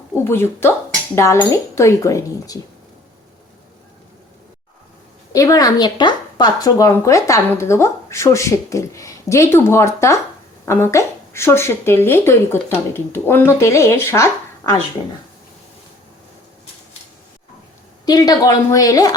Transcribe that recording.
উপযুক্ত ডাল আমি তৈরি করে নিয়েছি। এবার আমি একটা পাত্র গরম করে তার মধ্যে দেবো সর্ষের তেল। যেহেতু ভর্তা, আমাকে সর্ষের তেল দিয়েই তৈরি করতে হবে, কিন্তু অন্য তেলে এর স্বাদ আসবে না। তেলটা গরম হয়ে এলে